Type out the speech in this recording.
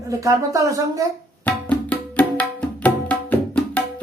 কার তালের সঙ্গে?